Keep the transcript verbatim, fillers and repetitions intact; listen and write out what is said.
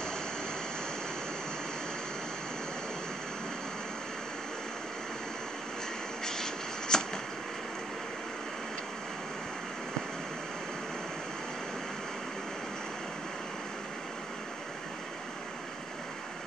(no speech)